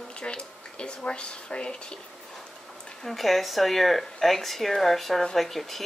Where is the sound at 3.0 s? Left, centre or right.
Centre.